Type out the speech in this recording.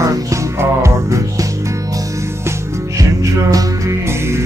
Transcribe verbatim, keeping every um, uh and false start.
To August, gingerly.